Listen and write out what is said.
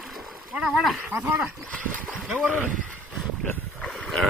वाडा वाडा, फास वाडा. लवकर.